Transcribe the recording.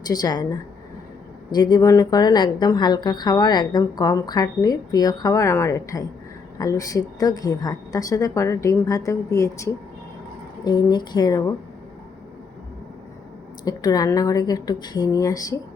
কিছু চায় না। যদি মনে করেন একদম হালকা খাবার, একদম কম খাটনির প্রিয় খাবার আমার এটাই, আলু সিদ্ধ ঘি ভাত। তার সাথে কটা ডিম ভাতেও দিয়েছি, এই নিয়ে খেয়ে নেবো। একটু রান্নাঘরে গিয়ে একটু ঘি নিয়ে আসি।